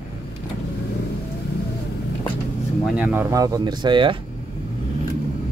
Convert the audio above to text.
Semuanya normal pemirsa ya.